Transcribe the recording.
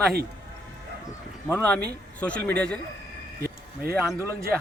नाही, म्हणून आम्ही सोशल मीडियाचे हे आंदोलन जे.